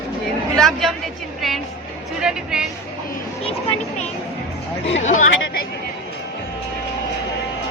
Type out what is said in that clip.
గులాబ్ జామ్ తెచ్చింది ఫ్రెండ్స్, చూడండి ఫ్రెండ్స్. తీసుకోండి ఫ్రెండ్స్.